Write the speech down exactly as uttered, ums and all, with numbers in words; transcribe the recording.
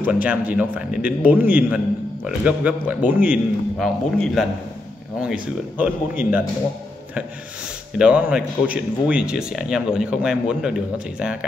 Phần trăm thì nó phải đến đến bốn nghìn phần, gọi là gấp gấp gọi bốn nghìn vào bốn nghìn lần, không, ngày xưa hơn bốn nghìn lần, đúng không? Thì đó là cái câu chuyện vui chia sẻ anh em rồi, nhưng không ai muốn được điều nó xảy ra cả.